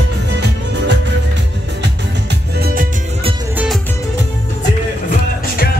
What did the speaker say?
Девочка.